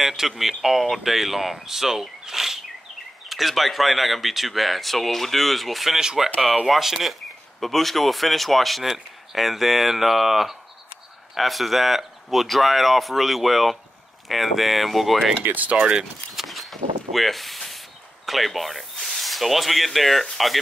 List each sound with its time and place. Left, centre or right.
0.0 s speech: centre
15.4 s speech: right
16.3 s a sound: centre
19.0 s speech: centre